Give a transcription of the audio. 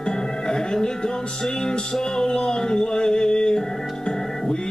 And it don't seem so lonely. We